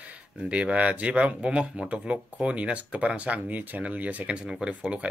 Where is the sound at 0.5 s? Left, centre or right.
Right.